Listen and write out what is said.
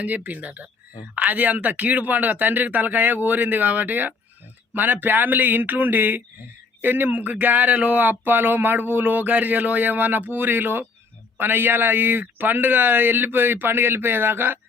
అని చెప్పిందట. అది అంత కీడు పండుగ తండ్రికి తలకాయ కోరింది కాబట్టి మన ఫ్యామిలీ ఇంట్లుండి ఎన్ని గారెలో, అప్పాలో, మడుపులో, గరిజలో, ఏమన్నా పూరీలో మన ఇవాళ ఈ పండుగ వెళ్ళిపోయేదాకా.